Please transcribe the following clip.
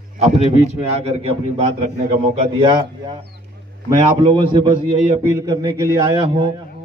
अपने बीच में आकर के अपनी बात रखने का मौका दिया। मैं आप लोगों से बस यही अपील करने के लिए आया हूं।